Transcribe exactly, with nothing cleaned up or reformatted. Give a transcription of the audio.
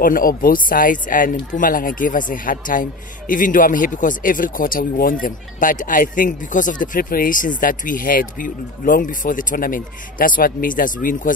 On, on both sides, and Mpumalanga gave us a hard time, even though I'm happy because every quarter we won them. But I think because of the preparations that we had long before the tournament, that's what made us win. Because